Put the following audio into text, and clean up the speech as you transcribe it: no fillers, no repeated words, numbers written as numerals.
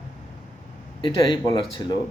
এটাই বলার ছিল।